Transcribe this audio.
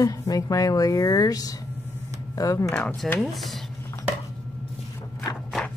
Make my layers of mountains.